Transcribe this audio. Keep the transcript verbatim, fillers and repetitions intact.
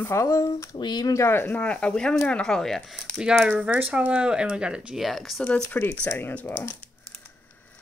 Holo. We even got not, uh, we haven't gotten a holo yet. We got a reverse holo and we got a G X, so that's pretty exciting as well.